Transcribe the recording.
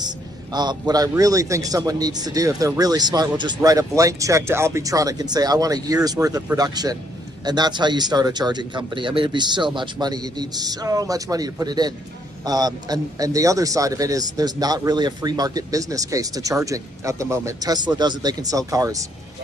What I really think someone needs to do, if they're really smart, will just write a blank check to Alpitronic and say, I want a year's worth of production. And that's how you start a charging company. I mean, it'd be so much money. You need so much money to put it in. And the other side of it is there's not really a free market business case to charging at the moment. Tesla does it, they can sell cars.